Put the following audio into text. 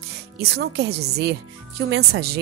Isso não quer dizer que o mensageiro